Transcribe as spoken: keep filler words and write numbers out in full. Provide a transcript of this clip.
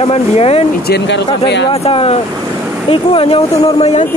Zaman biyen Izin karo sampean. Kadaluarsa. Iku hanya untuk Nurmayanti.